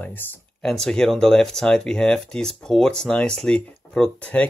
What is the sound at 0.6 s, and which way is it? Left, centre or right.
Speech, centre.